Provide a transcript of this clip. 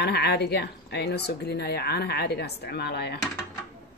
Caanaha caadiga ayaa inoo soo gelinaya, caanaha caadigaan isticmaalaya.